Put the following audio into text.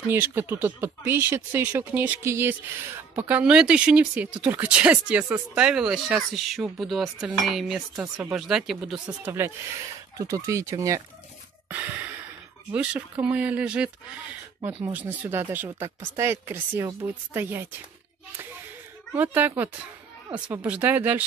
Книжка тут от подписчицы еще книжки есть. Пока, но это еще не все, это только часть я составила. Сейчас еще буду остальные места освобождать и буду составлять. Тут вот видите, у меня вышивка моя лежит. Вот можно сюда даже вот так поставить, красиво будет стоять. Вот так вот освобождаю дальше.